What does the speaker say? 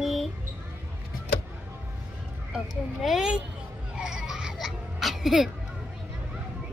Nee.